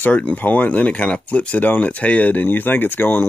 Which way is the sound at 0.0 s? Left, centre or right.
Left.